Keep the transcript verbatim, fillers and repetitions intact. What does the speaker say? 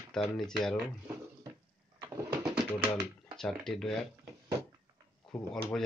তার নিচে আরও টোটাল চারটে ড্রয়ার। খুব অল্প।